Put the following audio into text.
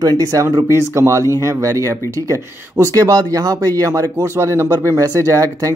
27 rupees कमा ली हैं, very happy, ठीक है। उसके बाद यहाँ पे ये हमारे कोर्स वाले नंबर पे मैसेज आया कि thanks.